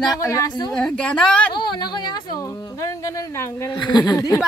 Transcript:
Langoy aso? Ganon. Oo, langoy aso. Ganun, ganun lang. Ganun, ganun. Di ba?